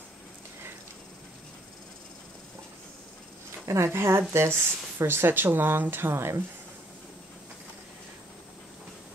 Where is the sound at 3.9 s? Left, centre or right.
Right.